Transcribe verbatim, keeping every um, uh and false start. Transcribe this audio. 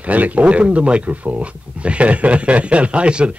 He opened the microphone, and I said,